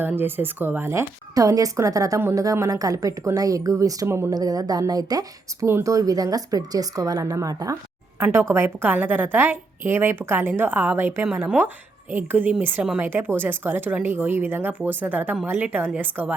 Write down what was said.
Turn చేసేసుకోవాలి. Turn చేసుకున్న తర్వాత ముందుగా మనం కలిపెట్టుకున్న ఎగ్ మిశ్రమం ఉన్నది కదా, దాన్ని అయితే స్పూన్తో ఈ విధంగా స్ప్రెడ్ చేసుకోవాలన్నమాట. అంటే ఒకవైపు కాలిన తర్వాత ఏ వైపు కాలిందో ఆ వైపే మనము ఎగ్గుది మిశ్రమం అయితే పోసేసుకోవాలి. చూడండి, ఇగో ఈ విధంగా పోసిన తర్వాత మళ్ళీ టర్న్ చేసుకోవాలి.